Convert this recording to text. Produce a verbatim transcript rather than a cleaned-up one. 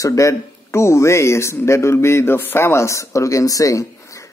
So that two ways that will be the famous, or you can say.